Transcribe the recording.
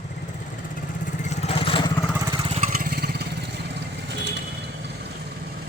(no speech)